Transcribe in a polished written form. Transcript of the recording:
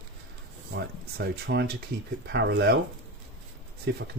Right, so trying to keep it parallel. See if I can